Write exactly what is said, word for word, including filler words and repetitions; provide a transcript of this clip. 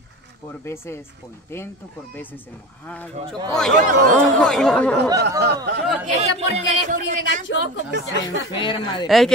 Por veces contento, por veces enojado. Chocoyo, Chocoyo. ¿Por qué, ¿Por qué describen a Choco? Se enferma de Es que